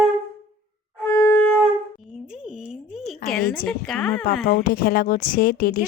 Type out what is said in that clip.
আর এই যে আমার পাপা উঠে খেলা করছে টেডির।